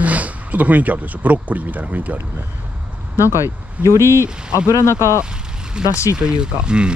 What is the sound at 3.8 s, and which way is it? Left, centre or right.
Speech, right.